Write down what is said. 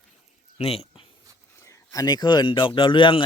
นี่ อันนี้เขาเอิ้นดอกดาวเรือง